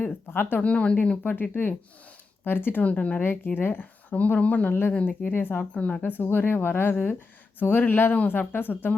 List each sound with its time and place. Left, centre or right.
0.0 s speech: left
0.6 s speech: left
1.2 s a woman's voice: left
2.8 s speech: left
3.2 s speech: left
4.1 s a woman's voice: left
5.3 s speech: left
5.7 s a woman's voice: left